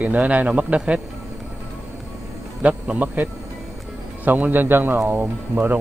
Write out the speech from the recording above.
Cái nơi này nó mất đất hết, đất nó mất hết, xong dần dần nó mở rộng.